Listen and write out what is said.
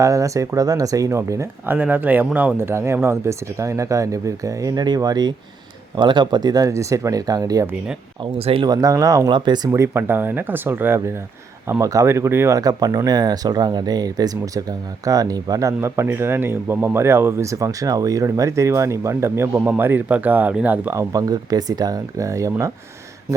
வேலைலாம் செய்யக்கூடாதா நான் செய்யணும் அப்படின்னு. அந்த நேரத்தில் யமுனா வந்துட்டாங்க. யமுனா வந்து பேசிகிட்டு இருக்காங்க. என்னக்கா எப்படி இருக்கு, என்னடி வாடி வழக்கா பற்றி தான் டிசைட் பண்ணியிருக்காங்கடி அப்படின்னு. அவங்க சைடில் வந்தாங்களா அவங்களா பேசி முடிவு பண்ணிட்டாங்க. என்னக்கா சொல்கிற அப்படின்னு. ஆமாம், காவேரி கூடவே வழக்கா பண்ணணுன்னு சொல்கிறாங்க, டேய் பேசி முடிச்சிருக்காங்க. அக்கா நீ பாட்டு அந்த மாதிரி பண்ணிட்டேன்னா நீ பொம்மை மாதிரி அவள் ஃபங்க்ஷன் அவள் ஹீரோனி மாதிரி தெரிவா, நீ பாட்டு டம்மியாக பொம்மை மாதிரி இருப்பாக்கா அப்படின்னு அது அவன் பங்குக்கு பேசிட்டாங்க யமுனா.